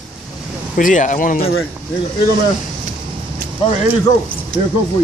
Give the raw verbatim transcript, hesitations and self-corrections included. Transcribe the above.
Where's he at? I want him to. Right, right. Here you go, here you go, man. All right, here you go. Here you go for you.